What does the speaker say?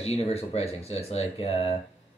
Universal pricing. So it's like.